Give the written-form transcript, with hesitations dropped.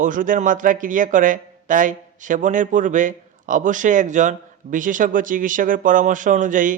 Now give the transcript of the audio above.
ওষুধের মাত্রা ক্রিয়া করে, তাই সেবনের পূর্বে অবশ্যই একজন বিশেষজ্ঞ চিকিৎসকের পরামর্শ অনুযায়ী।